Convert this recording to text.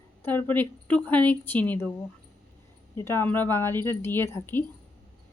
তারপরে একটুখানি চিনি দেবো, যেটা আমরা বাঙালিরা দিয়ে থাকি।